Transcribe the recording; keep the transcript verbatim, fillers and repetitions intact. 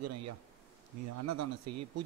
ஐயா, நீ அன்னதானம் செய்ய பூஜை.